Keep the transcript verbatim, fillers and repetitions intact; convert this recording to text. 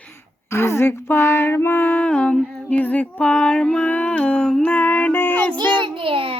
Yüzük parmağım, yüzük parmağım neredesin? Girdi.